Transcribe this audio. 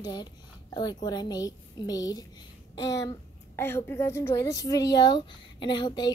Did, like what I made. And I hope you guys enjoy this video, and I hope that you